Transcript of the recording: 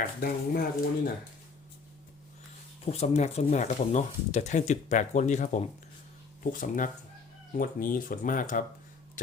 8ดังมากงวดนี้นะ ทุกสำนักส่วนมากครับผมเนาะจะแท่งติด8งวดนี้ครับผม ทุกสำนักงวดนี้ส่วนมากครับ